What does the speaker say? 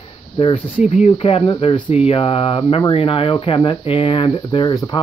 There's the CPU cabinet, there's the memory and I/O cabinet, and there is the power.